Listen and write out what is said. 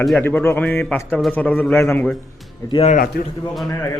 কালি ৰাতিপুৱাতো আমি 5টা বজাত 6টা বজাত ওলাই যামগৈ। এতিয়া ৰাতিও থাকিবৰ কাৰণে লাগে।